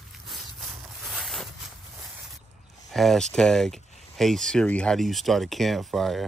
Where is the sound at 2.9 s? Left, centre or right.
Centre.